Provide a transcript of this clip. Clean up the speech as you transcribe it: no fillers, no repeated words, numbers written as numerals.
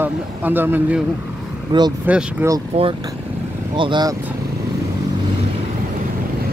On their menu, grilled fish, grilled pork, all that.